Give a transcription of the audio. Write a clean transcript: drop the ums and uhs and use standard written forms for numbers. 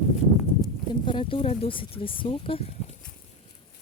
Температура досить висока.